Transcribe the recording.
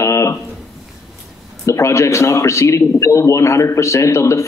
The project's not proceeding until 100% of the